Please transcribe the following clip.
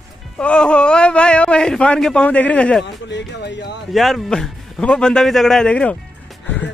ओहो भाई, ओ भाई, इरफान के पाँव देख रहे हो कैसे यार, वो बंदा भी तगड़ा है, देख रहे हो।